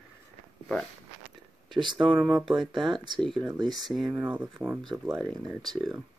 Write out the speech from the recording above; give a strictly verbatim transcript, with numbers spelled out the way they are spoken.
But just throwing them up like that so you can at least see them in all the forms of lighting there too.